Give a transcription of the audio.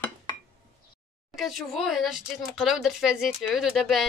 كتشوفوا هنا شديت مقلة ودرت فيها زيت العود، ودابا.